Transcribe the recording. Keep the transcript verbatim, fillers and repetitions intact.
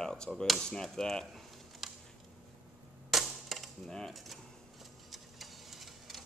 Out. So I'll go ahead and snap that and that.